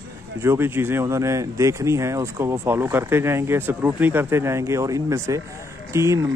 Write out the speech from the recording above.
जो भी चीज़ें उन्होंने देखनी है उसको वो फॉलो करते जाएंगे, स्क्रूटनी करते जाएंगे और इनमें से 3।